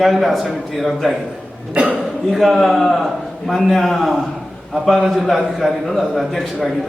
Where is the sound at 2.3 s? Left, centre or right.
Centre.